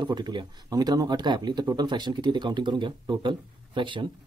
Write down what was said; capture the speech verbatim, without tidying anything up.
Forty two लिहा. मग मित्रांनो, अट काय आपली? तर टोटल फ्रॅक्शन किती ते काउंटिंग करून घ्या. Total fraction.